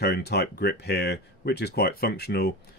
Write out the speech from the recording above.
Type grip here, which is quite functional.